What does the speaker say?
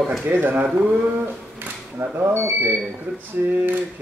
갈게. 자, 하나, 둘, 하나 더. 오케이. 그렇지.